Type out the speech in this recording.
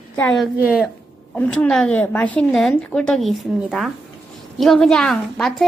자, 여기에 엄청나게 맛있는 꿀떡이 있습니다. 이건 그냥 마트.